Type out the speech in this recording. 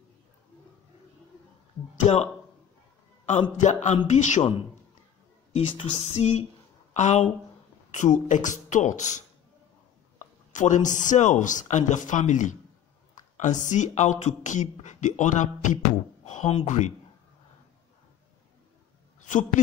Their ambition is to see how to extort for themselves and their family and see how to keep the other people hungry. So please.